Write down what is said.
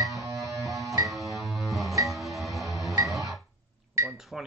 120.